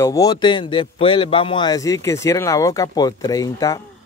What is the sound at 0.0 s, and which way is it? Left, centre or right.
Speech, centre.